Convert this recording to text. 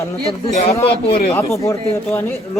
नंतर दुसरा आपोआप वर येतो. आपोआप वरती येतो आणि.